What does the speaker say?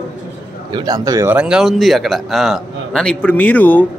ఏమిటి అంత వివరంగా ఉంది అక్కడ. నాన్న ఇప్పుడు మీరు